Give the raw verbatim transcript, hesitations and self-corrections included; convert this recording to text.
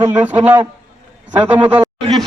తీసుకున్నాం. సీతమ్మ.